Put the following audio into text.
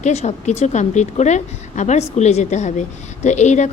সব কিছু কমপ্লিট করে আবার স্কুলে যেতে হবে। তো এই দেখো।